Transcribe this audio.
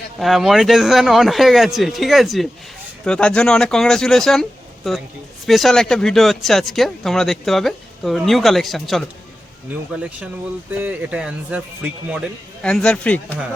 Monetization on হয়ে গেছে, ঠিক আছে? তো তার জন্য অনেক কংগ্রাচুলেশন। তো স্পেশাল একটা ভিডিও হচ্ছে আজকে, তোমরা দেখতে পাবে। তো নিউ কালেকশন, চলো। নিউ কালেকশন বলতে এটা answer freak model. Answer freak. হ্যাঁ।